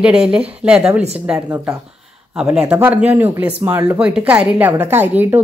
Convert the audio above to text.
അതിന്റെ ഇടയിൽ ലത വിളിച്ചിട്ടുണ്ടായിരുന്നു കേട്ടോ. അപ്പോൾ ലത പറഞ്ഞു ന്യൂക്ലിയസ് മാളിൽ പോയിട്ട് കാര്യമില്ല, അവിടെ കാര്യമായിട്ട്.